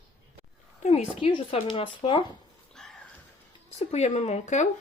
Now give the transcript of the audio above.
Do miski wrzucamy masło. Wsypujemy mąkę.